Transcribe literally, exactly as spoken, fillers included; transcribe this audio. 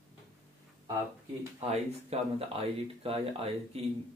आपकी आईज का मतलब आईलिड का या आई की।